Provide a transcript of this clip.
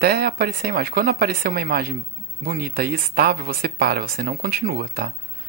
Até aparecer a imagem. Quando aparecer uma imagem bonita e estável, você para, você não continua, tá?